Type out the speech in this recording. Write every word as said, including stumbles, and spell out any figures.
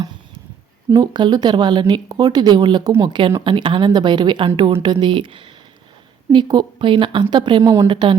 నువ్వు కళ్ళు తెరవాలని కోటి దేవుళ్లకు మొక్కాను అని ఆనంద భైరవి అంటూ ఉంటుంది. నీకు పైన అంత ప్రేమ ఉండటానికి.